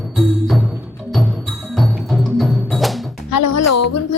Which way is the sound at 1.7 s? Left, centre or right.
Centre.